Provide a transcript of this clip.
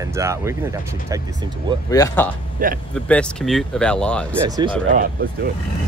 And we're going to actually take this thing to work. We are. Yeah. The best commute of our lives. Yeah, seriously. All right, let's do it.